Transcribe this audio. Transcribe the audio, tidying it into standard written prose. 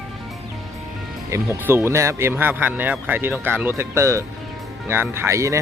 M60 นะครับ M5000 นะครับ ใครที่ต้องการรถแทรกเตอร์ งานไถนะ